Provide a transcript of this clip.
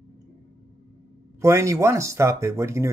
When you want to stop it, what you can do